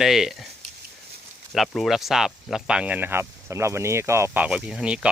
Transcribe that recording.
ได้ รับรู้รับทราบรับฟังกันนะครับสำหรับวันนี้ก็ฝากไว้เพียงเท่านี้ก่อน.